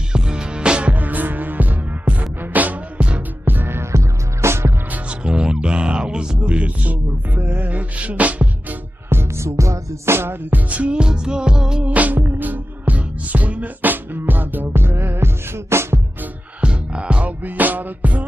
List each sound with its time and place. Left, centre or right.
0.1 s music: right
0.9 s music: right
3.4 s music: right
4.5 s music: right
5.2 s music: right
9.1 s music: right
10.5 s music: right; by 11.8 s centre
11.8 s music: right
14.1 s music: right
16.6 s music: right
17.4 s music: right